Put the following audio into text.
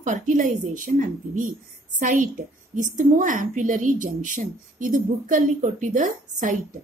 Fertilisation ಅಂತೀವಿ. Site ಇಸ್ತ್ಮೋ ampullary junction, ಇದು ಬುಕ್ಕಲ್ಲಿ ಕೊಟ್ಟಿದ್ದ ಸೈಟ್.